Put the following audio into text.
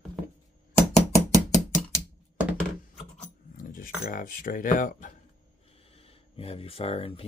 It just drives straight out. You have your firing